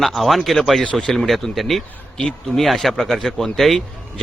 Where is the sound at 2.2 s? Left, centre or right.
Centre.